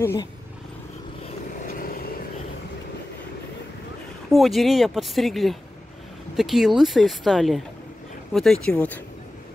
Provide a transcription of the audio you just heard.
О, деревья подстригли. Такие лысые стали. Вот эти вот.